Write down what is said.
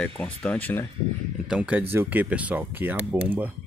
É constante, né? Então quer dizer o que, pessoal? Que a bomba.